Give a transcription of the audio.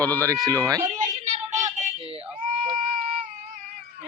কত তারিখ ছিল ভাই?